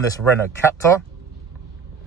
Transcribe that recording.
This Renault Captur.